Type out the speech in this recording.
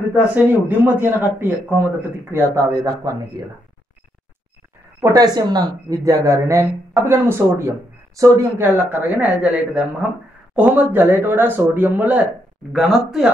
ශ්‍රේණිය උඩින්ම තියෙන කට්ටිය කොහොමද ප්‍රතික්‍රියාතාවය දක්වන්නේ කියලා. පොටෑසියම් නම් විද්‍යාගාරේ නෑනේ. අපි ගනිමු සෝඩියම්. සෝඩියම් කෑල්ලක් අරගෙන ඇල් ජලයට දැම්මහම කොහොමද ජලයට වඩා සෝඩියම් වල ඝනත්වය